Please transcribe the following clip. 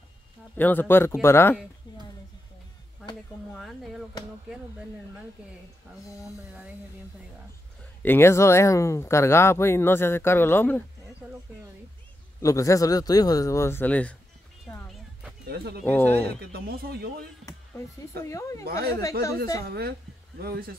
Ya no se puede recuperar. Ande como ande, yo lo que no quiero es verle el mal que algún hombre la deje bien fregada. En eso la dejan cargada, pues, y no se hace cargo el hombre. Eso es lo que yo digo. Lo que sea salir tu hijo, se le dice. Eso es lo que dice ella, que tomó soy yo. Pues sí, soy yo. Va, y después dice saber, luego dice.